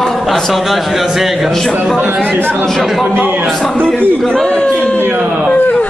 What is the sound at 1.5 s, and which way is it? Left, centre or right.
A man's voice, centre.